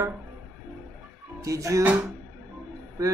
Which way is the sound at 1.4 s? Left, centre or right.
Right.